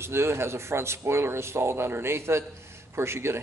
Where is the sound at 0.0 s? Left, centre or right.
Right.